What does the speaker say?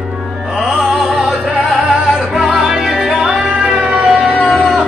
Azərbaycan.